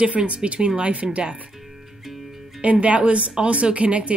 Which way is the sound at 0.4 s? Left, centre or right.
Right.